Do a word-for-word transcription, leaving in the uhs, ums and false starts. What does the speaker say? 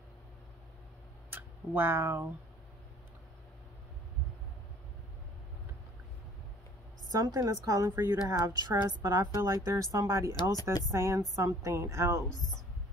Wow. Something is calling for you to have trust, but I feel like there's somebody else that's saying something else.